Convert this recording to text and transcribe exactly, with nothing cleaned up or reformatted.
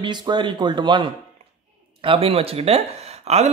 B square equal to one அப்படின்னு வச்சுக்கிட்டு அதில்.